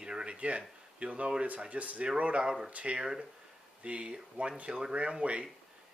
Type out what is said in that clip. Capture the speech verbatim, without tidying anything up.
And again, you'll notice I just zeroed out or tared the one kilogram weight.